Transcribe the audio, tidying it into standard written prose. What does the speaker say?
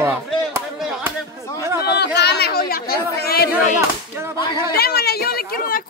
No, mejor ya está en serio. Démosle, yo le quiero dar.